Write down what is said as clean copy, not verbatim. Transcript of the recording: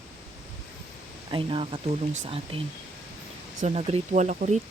Ay nakakatulong sa atin. So nagritual ako rito.